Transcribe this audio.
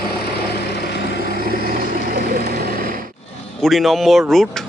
20 নম্বর root.